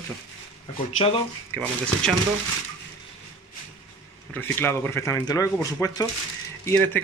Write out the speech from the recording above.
Acolchado, que vamos desechando, reciclado perfectamente luego, por supuesto. Y en este